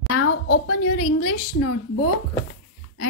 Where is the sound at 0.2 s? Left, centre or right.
Left.